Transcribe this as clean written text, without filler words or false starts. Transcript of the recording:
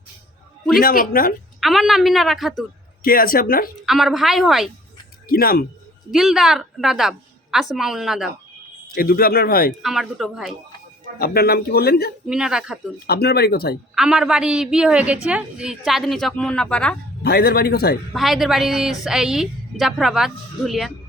কি নাম আপনার? আমার নাম মিনারা খাতুন। কে আছে আপনার? আমার ভাই হয়। কি নাম? দিলদার নাদাব, আসমাউল নাদাব। এই দুটো আপনার ভাই? আমার দুটো ভাই। আপনার নাম কি বললেন যে? মিনারা খাতুন। আপনার বাড়ি কোথায়? আমার বাড়ি বিয়ে হয়ে গেছে এই চাঁদনি চক মুন্নাপাড়া। ভাইদের বাড়ি কোথায়? ভাইদের বাড়ি এই জাফরাবাদ ধুলিয়ান।